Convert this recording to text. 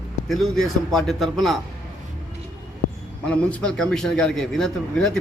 Telugu Desam party తరఫున మన municipal commissioner గారికి వినతి.